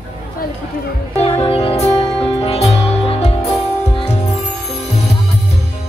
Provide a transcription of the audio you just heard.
(no speech)